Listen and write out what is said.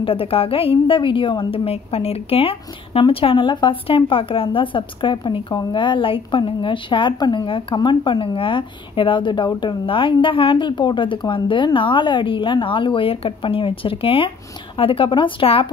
அப்படின்றதுக்காக இந்த வீடியோ வந்து மேக் பண்ணியிருக்கேன். நம்ம சேனலை ஃபஸ்ட் டைம் பார்க்குறா இருந்தால் சப்ஸ்கிரைப் பண்ணிக்கோங்க, லைக் பண்ணுங்கள், ஷேர் பண்ணுங்கள், கமெண்ட் பண்ணுங்கள். ஏதாவது டவுட் இருந்தால். இந்த ஹேண்டில் போடுறதுக்கு வந்து 4 அடியில் 4 ஒயர் கட் பண்ணி வச்சுருக்கேன். அதுக்கப்புறம் ஸ்ட்ராப்.